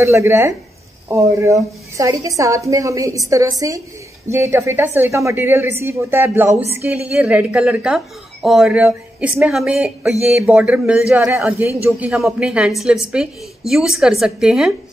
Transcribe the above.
लग रहा है। और साड़ी के साथ में हमें इस तरह से ये टफेटा सिल्क का मटेरियल रिसीव होता है ब्लाउज के लिए रेड कलर का, और इसमें हमें ये बॉर्डर मिल जा रहा है अगेन, जो कि हम अपने हैंड स्लीव्स पे यूज कर सकते हैं।